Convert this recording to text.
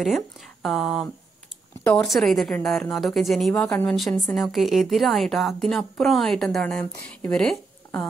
ഇവർ ടോർച്ചർ ചെയ്തിട്ടുണ്ടായിരുന്നു. അതൊക്കെ ജനീവ കൺവെൻഷൻസിനൊക്കെ എതിരായിട്ട്, അതിനപ്പുറമായിട്ട് എന്താണ് ഇവർ